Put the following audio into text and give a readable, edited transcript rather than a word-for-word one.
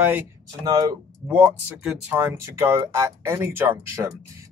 To know what's a good time to go at any junction.